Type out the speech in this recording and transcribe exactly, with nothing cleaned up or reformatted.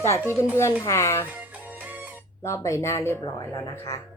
จากที่เพื่อนๆทา รอบใบหน้าเรียบร้อยแล้วนะคะ